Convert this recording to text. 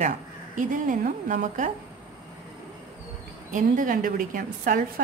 ഇതിൽ നിന്നും നമുക്ക് എന്ത് കണ്ടുപിടിക്കാം? സൾഫർ.